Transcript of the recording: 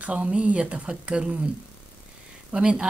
قوم یتفکرون۔ ومن۔